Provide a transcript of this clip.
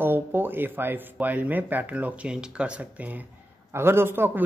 Oppo A5 mobile में pattern lock change कर सकते हैं। अगर दोस्तों आपको।